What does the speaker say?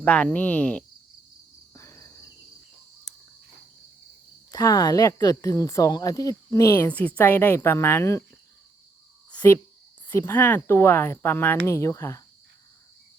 บาดนี้ ถ้าแรกเกิดถึง2 อาทิตย์นี่สิใส่ได้ประมาณ 10 15 ตัวประมาณนี้อยู่ค่ะ